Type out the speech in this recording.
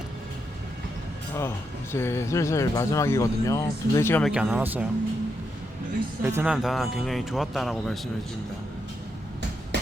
이제 슬슬 마지막이거든요. 두세 시간밖에 안 남았어요. 베트남 다낭 굉장히 좋았다라고 말씀을 드립니다.